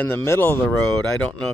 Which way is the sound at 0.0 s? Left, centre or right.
Left.